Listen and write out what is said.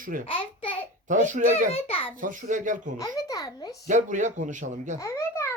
Şuraya. Evde. Sen şuraya gel. Evet abi. Sen şuraya gel konuş. Evet abi. Gel buraya konuşalım gel. Evet.